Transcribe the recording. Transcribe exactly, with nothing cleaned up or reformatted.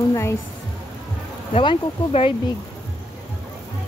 Nice. The one Coco very big.